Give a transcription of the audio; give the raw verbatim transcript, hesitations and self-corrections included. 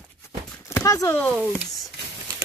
Puzzles.